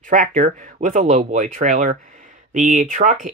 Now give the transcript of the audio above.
tractor with a lowboy trailer. The truck